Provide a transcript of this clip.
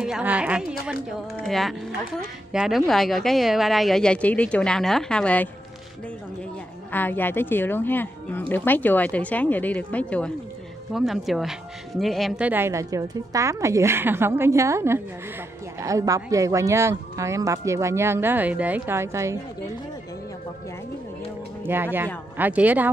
Dạ. Dạ đúng rồi, rồi cái qua đây rồi giờ chị đi chùa nào nữa ha về? Đi còn về dài. À, dài tới chiều luôn ha. Ừ, được mấy chùa từ sáng giờ đi được mấy chùa? 4 5 chùa. Như em tới đây là chùa thứ 8 hay gì không có nhớ nữa. Bây giờ đi bọc vải. Bọc về Hòa Nhơn, rồi em bọc về Hòa Nhơn đó rồi để coi coi. Dạ dạ. Chị ở đâu?